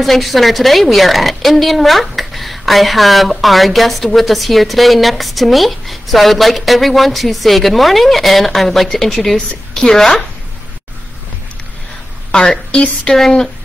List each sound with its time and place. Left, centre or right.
0.0 s a woman's voice: centre
12.3 s a woman's voice: centre